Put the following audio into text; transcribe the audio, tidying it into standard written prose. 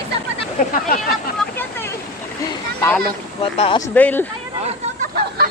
Mahirap umakyat eh. Talo. Mataas, Dale.